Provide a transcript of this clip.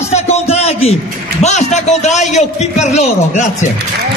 Basta con Draghi, basta con Draghi o chi per loro, grazie.